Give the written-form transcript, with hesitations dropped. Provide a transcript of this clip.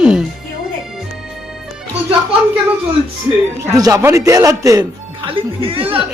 তো জাপান কেন চলছে? শুধু জাপানি তেল আর তেল। খালি তেল আর।